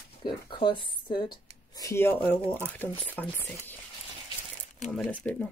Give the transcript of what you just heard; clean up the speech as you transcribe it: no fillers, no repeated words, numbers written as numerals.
Gekostet 4,28 Euro. Machen wir das Bild noch.